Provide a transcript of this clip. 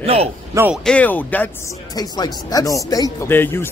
No, no, ew, that tastes like, that's steak. They use.